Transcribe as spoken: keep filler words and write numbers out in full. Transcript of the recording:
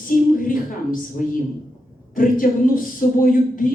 Всім гріхам своїм притягну з собою.